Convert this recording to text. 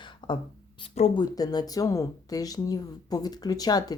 Спробуйте на цьому тижні повідключати.